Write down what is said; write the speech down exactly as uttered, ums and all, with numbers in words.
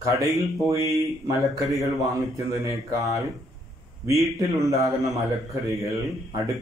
കടയിൽ പോയി മലക്കറികൾ വാങ്ങിക്കുന്നതിനേക്കാൾ വീട്ടിലുണ്ടാകുന്ന മലക്കറികൾ അടു.